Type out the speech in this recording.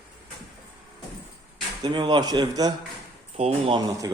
Demək olar ki, evdə polun laminatı.